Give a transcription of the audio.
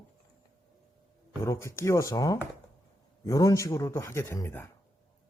이렇게 끼워서 이런 식으로도 하게 됩니다.